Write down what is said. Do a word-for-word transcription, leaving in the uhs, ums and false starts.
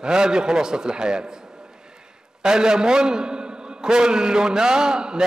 هذه خلاصة الحياة. ألم كلنا.